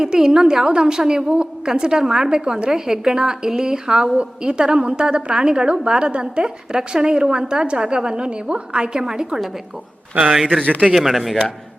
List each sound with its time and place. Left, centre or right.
0.0 s a woman's voice: centre